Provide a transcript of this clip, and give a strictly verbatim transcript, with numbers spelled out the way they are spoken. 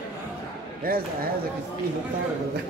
Reza, reza que esse não tá.